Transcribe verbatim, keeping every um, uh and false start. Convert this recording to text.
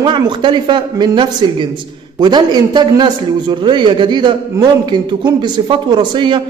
مختلفة من نفس الجنس، وده الإنتاج نسل وذرية جديدة ممكن تكون بصفات وراثية.